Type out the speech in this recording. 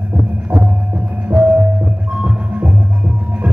(no speech)